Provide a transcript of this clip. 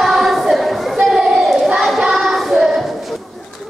C'est les vacances.